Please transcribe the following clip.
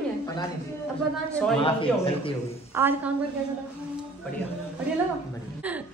पता नहीं। अब पता नहीं। गलती हो गई। आज काम कर कैसा लगा? बढ़िया। बढ़िया लगा।